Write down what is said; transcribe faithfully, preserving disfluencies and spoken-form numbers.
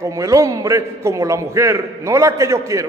Como el hombre, como la mujer, no la que yo quiero.